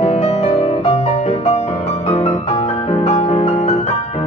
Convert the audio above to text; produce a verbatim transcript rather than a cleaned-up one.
(no speech)